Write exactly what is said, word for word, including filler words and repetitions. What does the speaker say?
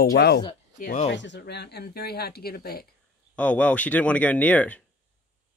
Oh, wow. Chases it, yeah, Wow. chases it round, and very hard to get it back. Oh, wow. She didn't want to go near it.